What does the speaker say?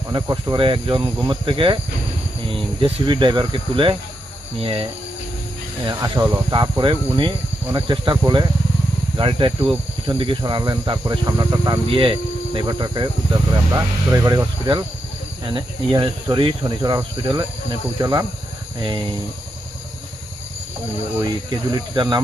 অনেক কষ্ট করে একজন গুমের থেকে জেসিবি ড্রাইভারকে তুলে নিয়ে আসা হলো। তারপরে উনি অনেক চেষ্টার ফলে গাড়িটা একটু পিছন দিকে সরালেন, তারপরে সামনাটা টান দিয়ে ড্রাইভারটাকে উদ্ধার করে আমরা চুরাইবাড়ি হসপিটাল এনে, সরি, শনিছড়া হসপিটালে এনে পৌঁছালাম। এই ওই ক্যাজুয়ালিটিটার নাম।